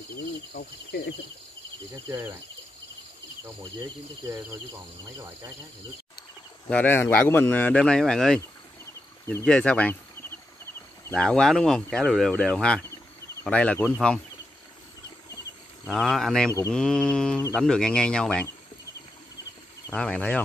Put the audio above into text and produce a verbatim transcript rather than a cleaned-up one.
Cũng câu cá trê. Chỉ cá trê bạn. Câu mồi dế kiếm cá trê thôi chứ còn mấy cái loại cá khác thì nước. Rồi đây là thành quả của mình đêm nay các bạn ơi. Nhìn ghê sao bạn? Đã quá đúng không? Cá đều đều đều ha. Còn đây là của anh Phong. Đó, anh em cũng đánh được ngang ngang nhau bạn. Đó bạn thấy không?